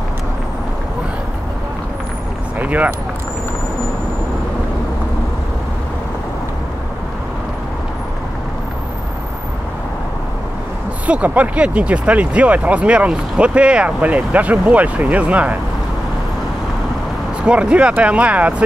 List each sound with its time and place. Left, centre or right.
2.6 s speech: centre
11.1 s speech: centre
17.5 s speech: centre